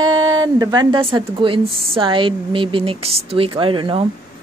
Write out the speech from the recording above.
And the Vandas had to go inside maybe next week, I don't know.